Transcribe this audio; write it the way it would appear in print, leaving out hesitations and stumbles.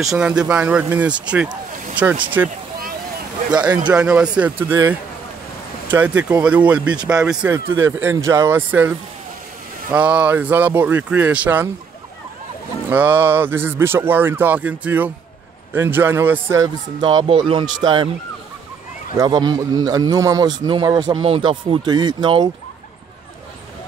And Divine Word Ministry church trip. We are enjoying ourselves today. Try to take over the whole beach by ourselves today. Enjoy ourselves. It's all about recreation. This is Bishop Warren talking to you. Enjoying ourselves. It's now about lunchtime. We have a numerous amount of food to eat now.